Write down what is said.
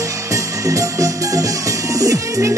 (no speech)